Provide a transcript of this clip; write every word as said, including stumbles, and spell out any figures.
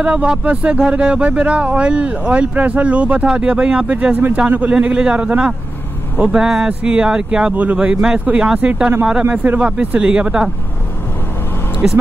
वापस से घर गए भाई, मेरा oil oil pressure low बता दिया भाई यहाँ पे। जैसे मैं जानू को लेने के लिए जा रहा था ना, वो भैंस की यार क्या बोलूँ भाई, मैं इसको यहाँ से ही टर्न मारा, मैं फिर वापस चली गया। बता इसमें।